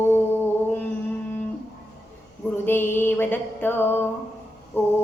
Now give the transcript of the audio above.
Gurudev Datta.